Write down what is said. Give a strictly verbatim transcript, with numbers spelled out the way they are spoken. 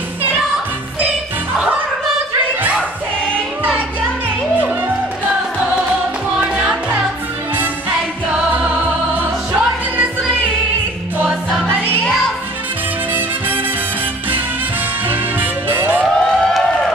It all seems a horrible dream. Take back your name, those old worn out pelts, and go shorten the sleeve for somebody else.